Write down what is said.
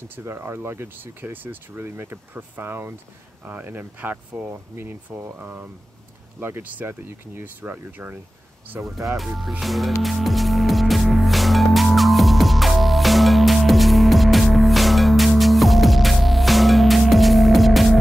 Into our luggage suitcases to really make a profound and impactful, meaningful luggage set that you can use throughout your journey. So with that, we appreciate it.